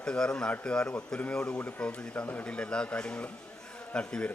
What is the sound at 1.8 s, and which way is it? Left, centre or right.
A man's voice, centre.